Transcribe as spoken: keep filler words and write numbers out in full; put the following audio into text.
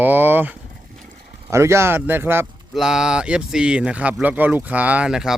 อ อนุญาตนะครับลา FC นะครับแล้วก็ลูกค้านะครับ